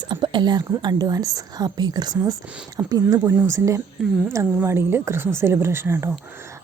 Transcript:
അപ്പോൾ എല്ലാവർക്കും advance happy Christmas. അപ്പോൾ ഇന്ന് പൊന്നൂസിന്റെ അംഗൻവാടിയിൽ ക്രിസ്മസ് സെലിബ്രേഷൻ കേട്ടോ.